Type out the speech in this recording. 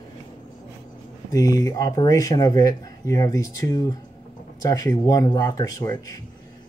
The operation of it, you have these two, it's actually one rocker switch.